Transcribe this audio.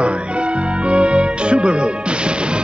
Subaru.